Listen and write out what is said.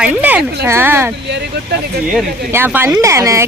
ಪಂಡೇನ್. ಹಾ, ಯಾ ಪಂಡೇನೆ.